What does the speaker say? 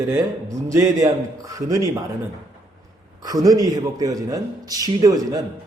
문제에 대한 근원이 마르는, 근원이 회복되어지는, 치유되어지는.